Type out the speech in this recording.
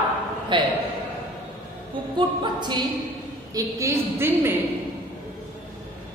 है। कुक्कुट पक्षी 21 दिन में।